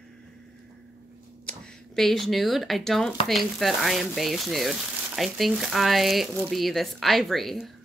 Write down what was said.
Beige nude. I don't think that I am beige nude. I think I will be this ivory.